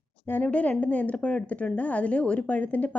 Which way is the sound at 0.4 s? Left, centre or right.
Left.